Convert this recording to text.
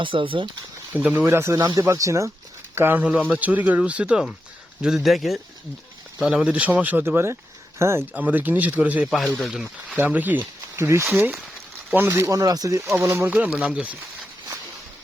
রাস্তা আছে, কিন্তু আমরা ওই রাস্তাতে নামতে পারছি না। কারণ হলো আমরা চুরি করে উঠছি, তো যদি দেখে তাহলে আমাদের একটু সমস্যা হতে পারে। হ্যাঁ, আমাদেরকে নিষেধ করেছে এই পাহাড়ে ওঠার জন্য। তাই আমরা কি একটু রিস্ক নিয়েই অন্য রাস্তা দিয়ে অবলম্বন করে আমরা নামতেছি।